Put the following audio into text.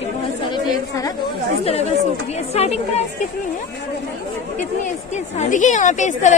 बहुत सारे ढेर सारा इस तरह का सूट भी है। स्टार्टिंग प्राइस कितनी है, कितनी है इसकी? देखिए यहाँ पे इस तरह।